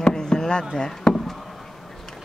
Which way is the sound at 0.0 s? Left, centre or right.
Left.